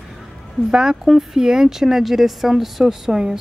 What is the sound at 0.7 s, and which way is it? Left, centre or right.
A woman's voice, centre.